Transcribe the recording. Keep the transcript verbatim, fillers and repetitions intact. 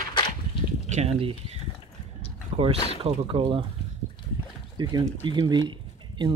Candy, of course, Coca-Cola. You can you can be in.